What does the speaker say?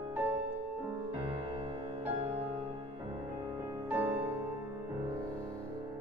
(no speech)